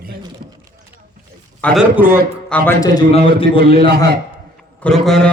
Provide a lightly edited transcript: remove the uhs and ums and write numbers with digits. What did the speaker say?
आदरपूर्वक आबांच्या जीवनावरती बोललेला आहात. खरोखर.